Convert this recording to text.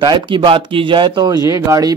type की बात की जाए तो ये गाड़ी